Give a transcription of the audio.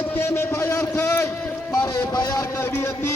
કેમ એફઆઈઆર થઈ? મારે એફઆઈઆર કરવી હતી.